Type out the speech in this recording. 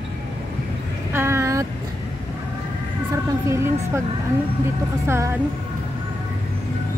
At ang sarap ng feelings pag ano, dito ka sa ano.